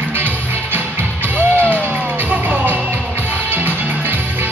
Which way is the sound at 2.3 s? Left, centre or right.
Right.